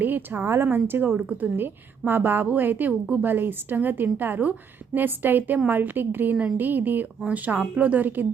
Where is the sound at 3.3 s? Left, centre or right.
Right.